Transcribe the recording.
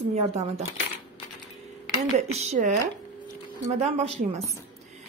Yordamida. Endi ishni nimadan boshlaymiz?